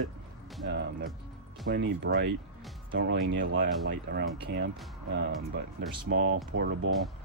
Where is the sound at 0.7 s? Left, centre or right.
Right.